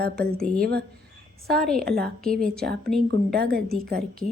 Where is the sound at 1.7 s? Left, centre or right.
Right.